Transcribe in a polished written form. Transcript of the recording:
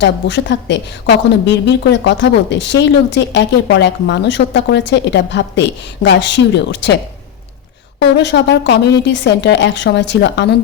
বসে থাকতে, কখনো বিড়বিড় করে কথা বলতে, সেই লোক যে একের পর এক মানুষ হত্যা করেছে এটা ভাবতেই গা শিউরে উঠছে। পৌরসভার কমিউনিটি সেন্টার একসময় ছিল আনন্দ।